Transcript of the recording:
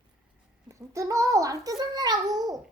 못 들어. 안 뜯으라고.